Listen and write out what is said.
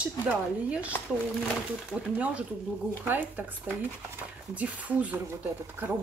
Далее, что у меня тут? Вот у меня уже тут благоухает, так стоит диффузор вот этот.